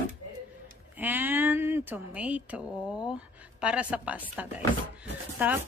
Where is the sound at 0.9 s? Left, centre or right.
Centre.